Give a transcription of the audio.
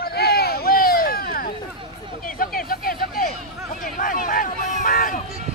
Hey, weh. Okay, it's okay, it's okay, it's okay. Okay, man, man, man.